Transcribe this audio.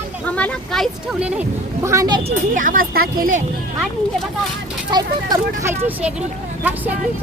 आम्हाला काहीच ठेवले नाही. भांड्याची ही अवस्था केले आणि हे बघा, स्वयंपाक करून खायची शेगडी, ह्या शेगडीची.